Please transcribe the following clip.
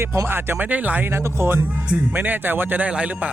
ผมอาจจะไม่ได้ไลฟ์นะทุกคน ไม่แน่ใจว่าจะได้ไลฟ์หรือเปล่า